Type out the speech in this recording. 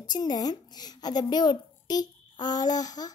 வச்சுருந்தேன். அதை அப்படியே ஒட்டி அழகாக.